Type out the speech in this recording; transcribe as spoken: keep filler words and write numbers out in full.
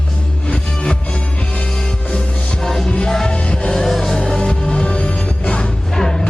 ฉันและเธอ กัน